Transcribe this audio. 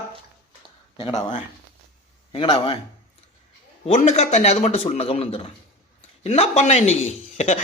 எங்கடா அவன், எங்கடா அவன்? ஒன்றுக்கா தண்ணி, அது மட்டும் சொல்லு, நான் கவனம் வந்துடுறேன். என்ன பண்ண இன்னைக்கு?